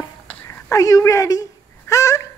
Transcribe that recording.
Are you ready? Huh?